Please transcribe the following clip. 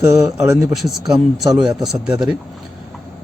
आळंदीपाशीच काम चालू आहे आता सध्या तरी.